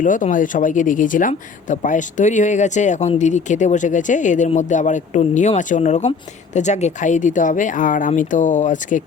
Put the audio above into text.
তোমাদের সবাইকে দেখিয়েছিলাম। তো পায়েস তৈরি হয়ে গেছে, এখন দিদি খেতে বসে গেছে। এদের মধ্যে আবার একটু নিয়ম আছে অন্যরকম, তো যাকে খাইয়ে দিতে হবে। আর আমি তো আজকে।